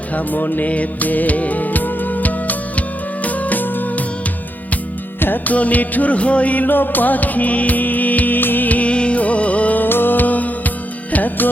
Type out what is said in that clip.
মনেতে। এত নিঠুর হইল পাখি, ও এত।